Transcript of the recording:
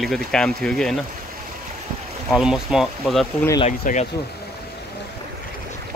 अलिकति काम थियो कि हैन, अलमोस्ट म बजार पुग्नै लागिसकेको छु।